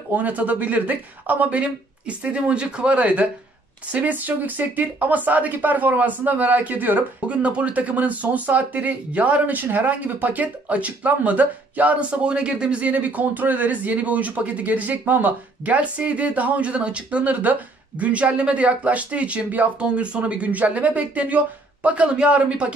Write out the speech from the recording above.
Oynatabilirdik. Ama benim istediğim oyuncu Kvara'ydı. Seviyesi çok yüksek değil ama sahadaki performansını da merak ediyorum. Bugün Napoli takımının son saatleri, yarın için herhangi bir paket açıklanmadı. Yarın sabah oyuna girdiğimizde yine bir kontrol ederiz. Yeni bir oyuncu paketi gelecek mi ama gelseydi daha önceden açıklanırdı. Güncelleme de yaklaştığı için bir hafta 10 gün sonra bir güncelleme bekleniyor. Bakalım yarın bir paket